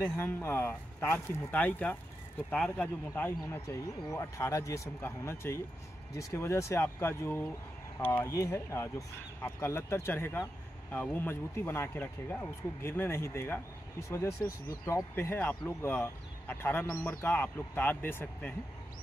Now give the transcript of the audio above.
हम तार की मोटाई का, तो तार का जो मोटाई होना चाहिए वो 18 GSM का होना चाहिए, जिसके वजह से आपका जो ये है जो आपका लत्तर चढ़ेगा वो मजबूती बना के रखेगा, उसको गिरने नहीं देगा। इस वजह से जो टॉप पे है आप लोग 18 नंबर का आप लोग तार दे सकते हैं।